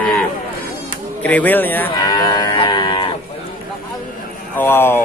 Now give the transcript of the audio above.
Kriwil ya. Wow.